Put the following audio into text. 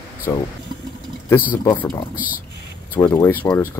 So this is a buffer box. It's where the wastewater is